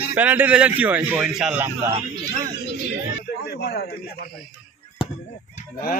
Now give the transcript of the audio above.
পেনাল্টির রেজাল্ট কি হয়? ইনশাআল্লাহ আমরা।